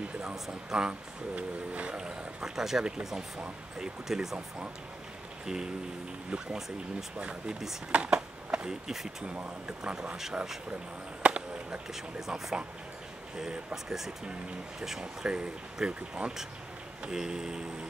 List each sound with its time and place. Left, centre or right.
0.2 s speech: centre
6.3 s speech: centre
7.9 s skateboard: right
8.8 s speech: centre
9.3 s speech: right
11.2 s a sound: right
11.9 s speech: centre
13.8 s speech: centre